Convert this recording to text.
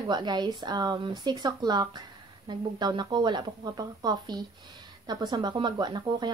Guys, 6 o'clock, nagbugtaw na ko, wala pa ko kapag coffee. Tapos hamba ko magwa na ko kaya.